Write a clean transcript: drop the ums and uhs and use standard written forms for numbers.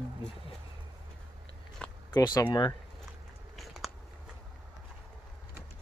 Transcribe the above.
Go somewhere.